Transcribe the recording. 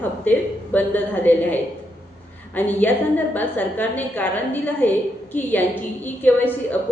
हप्ते बंद झालेले आहेत. आणि या संदर्भात सरकारने कारण दिलं आहे की यांची eKYC.